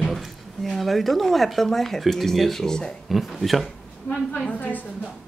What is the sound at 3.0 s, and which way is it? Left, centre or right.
Speech, centre.